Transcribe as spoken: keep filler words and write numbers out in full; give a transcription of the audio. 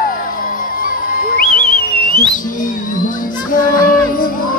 खुसी हुन्छ।